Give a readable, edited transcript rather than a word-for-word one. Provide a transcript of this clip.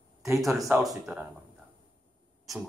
데이터를 쌓을 수 있다는 겁니다.